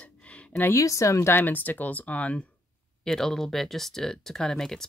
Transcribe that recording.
And I used some diamond stickles on it a little bit just to kind of make it